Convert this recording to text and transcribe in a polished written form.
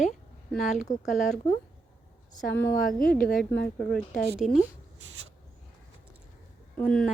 ನಾಲ್ಕು ಕಲರ್ಗೂ ಸಮವಾಗಿ ಡಿವೈಡ್ ಮಾಡ್ಕೊಳ್ತಾ ಇದ್ದೀನಿ. ಒಂದು.